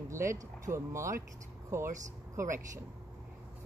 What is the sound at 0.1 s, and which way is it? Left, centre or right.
Speech, right.